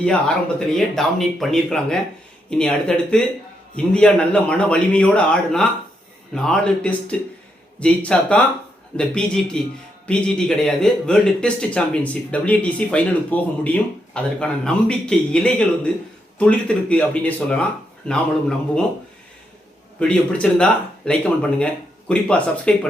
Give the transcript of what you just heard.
ஆரம்பத்திலேயே டாமினேட் பண்ணியிருக்கிறாங்க. இனி அடுத்தடுத்து இந்தியா நல்ல மன வலிமையோடு ஆடுனா 4 டெஸ்ட் ஜெயிச்சா தான் இந்த பிஜிடி கிடையாது, world test championship WTC ஃபைனலுக்கு போக முடியும். அதற்கான நம்பிக்கை இலைகள் வந்து துளிர்த்திருக்கு அப்படின்னே சொல்லலாம். நாமளும் நம்புவோம். வீடியோ பிடிச்சிருந்தா லைக் கமெண்ட் பண்ணுங்க. குறிப்பாக சப்ஸ்கிரைப்.